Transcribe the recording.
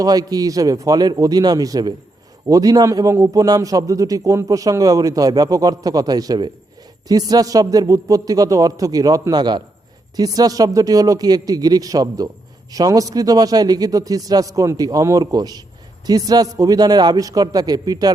হয় কি হিসেবে? ফলের অধিনাম হিসেবে। অধিনাম এবং উপনাম শব্দ দুটি কোন প্রসঙ্গে ব্যবহৃত হয়? ব্যাপক অর্থ কথা হিসেবে। থিসরাস শব্দের ব্যুৎপত্তিগত অর্থ কি? রত্নাগার। থিসরাস শব্দটি হলো কি? একটি গ্রিক শব্দ। সংস্কৃত ভাষায় লিখিত থিসরাস কোনটি? অমরকোষ। থিসরাস অভিধানের আবিষ্কর্তাকে? পিটার।